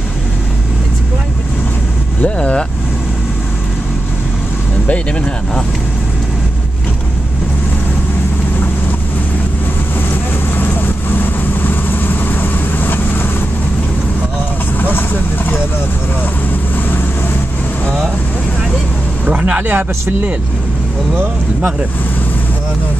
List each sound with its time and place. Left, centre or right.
2.2 s speech: left
11.6 s vehicle: left
14.8 s speech: left
19.2 s speech: right